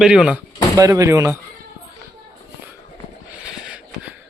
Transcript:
বেরিও না, বাইরে বেরিও না।